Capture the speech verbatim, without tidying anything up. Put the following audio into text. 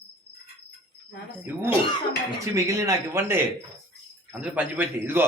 ఇవ్వు, ఇచ్చి మిగిలిన నాకు ఇవ్వండి, అందరూ పంచిపెట్టి ఇదిగో.